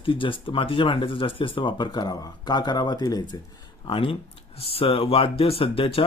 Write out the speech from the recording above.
जास्त मातीच्या भांड्याचा जास्तीत जास्त वापर करावा, का करावा ते लिहायचे. आणि वाद्य सध्याच्या.